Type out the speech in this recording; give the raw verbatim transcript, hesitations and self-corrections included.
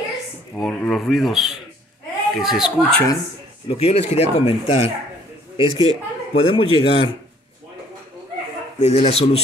Por los ruidos que se escuchan. Lo que yo les quería comentar es que podemos llegar desde la solución.